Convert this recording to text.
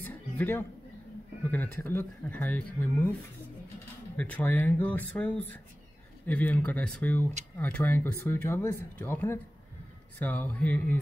Video, we're going to take a look at how you can remove the triangle screws. If you haven't got a triangle screwdrivers to open it. So here is